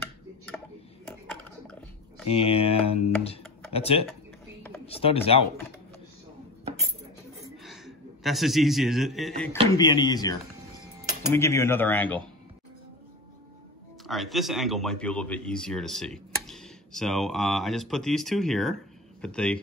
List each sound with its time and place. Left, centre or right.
1.7 s a sound: centre
2.3 s speech: centre
7.4 s a man's voice: centre
9.8 s speech: centre
14.0 s speech: centre